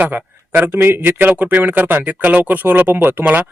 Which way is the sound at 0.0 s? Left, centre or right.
Right.